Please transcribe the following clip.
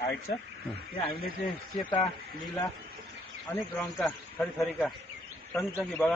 Height छ। यहाँ हामीले चाहिँ सेता, निला अनेक रङका थरी थरीका चङ्गी चङ्गी बगान।